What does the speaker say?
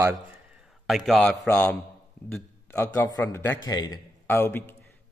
I got from the decade. I will be.